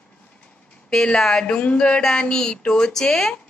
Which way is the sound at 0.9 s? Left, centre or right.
Centre.